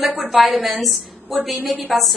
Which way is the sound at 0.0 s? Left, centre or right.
Centre.